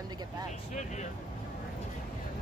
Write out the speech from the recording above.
To get back. Sit here.